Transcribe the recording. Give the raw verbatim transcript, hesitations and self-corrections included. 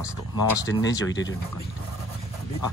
すと回してネジを入れるような感じで。あ。